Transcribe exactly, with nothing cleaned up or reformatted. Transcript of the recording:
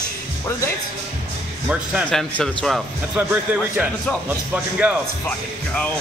What are the dates? March tenth. tenth to the twelfth. That's my birthday weekend. March tenth to the twelfth. Let's fucking go. Let's fucking go.